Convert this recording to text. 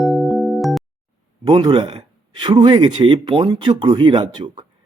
বন্ধুরা, শুরু হয়ে গেছে পঞ্চগ্রহী রাজযোগ।